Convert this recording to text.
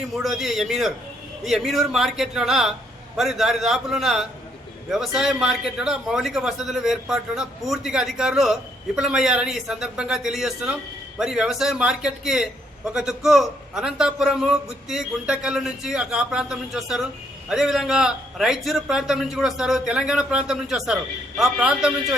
మూడోది ఎమ్మిగనూరు. ఈ ఎమ్మిగనూరు మార్కెట్లోన మరి దారిదాపులోన వ్యవసాయ మార్కెట్లోన మౌలిక వసతులు ఏర్పాట్లోన పూర్తిగా అధికారులు విఫలమయ్యారని ఈ సందర్భంగా తెలియజేస్తున్నాం. మరి వ్యవసాయ మార్కెట్కి ఒక దుక్కు అనంతపురము, గుత్తి, గుంతకల్లు నుంచి ఆ ప్రాంతం నుంచి వస్తారు. అదేవిధంగా రాయచూరు ప్రాంతం నుంచి కూడా వస్తారు, తెలంగాణ ప్రాంతం నుంచి వస్తారు. ఆ ప్రాంతం నుంచి.